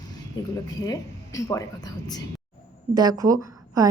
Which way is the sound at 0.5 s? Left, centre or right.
Centre.